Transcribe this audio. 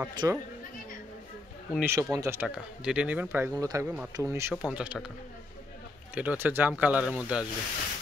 মাত্র 1950 টাকা। যেটা নেবেন প্রাইস মূল্য থাকবে মাত্র 1950 টাকা। এটা হচ্ছে জাম কালারের মধ্যে আসবে।